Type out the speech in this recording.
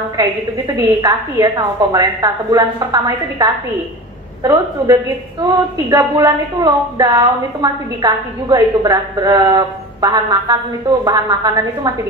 Kayak gitu-gitu dikasih ya sama pemerintah. Sebulan pertama itu dikasih. Terus udah gitu 3 bulan itu lockdown, itu masih dikasih juga itu beras, bahan makanan itu masih.